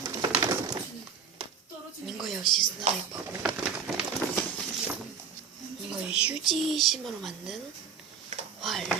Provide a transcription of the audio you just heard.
이거 역시 스나이퍼고, 이거 휴지심으로 만든 활.